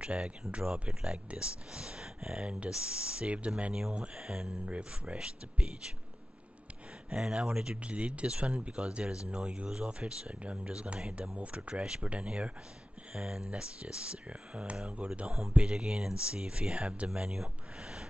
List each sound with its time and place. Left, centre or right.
0.0 s speech: centre
7.1 s speech: centre